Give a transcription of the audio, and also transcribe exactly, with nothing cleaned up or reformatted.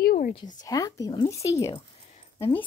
You are just happy. Let me see you. Let me